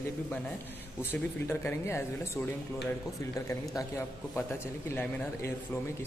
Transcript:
भी बना है उसे भी फिल्टर करेंगे, as well as sodium chloride को फिल्टर करेंगे, ताकि आपको पता चले कि laminar air flow में किस।